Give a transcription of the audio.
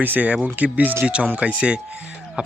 হইছে এবং কি বিজলি চমকাইছে।